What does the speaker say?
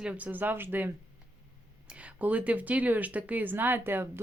Це завжди, коли ти втілюєш такий, знаєте,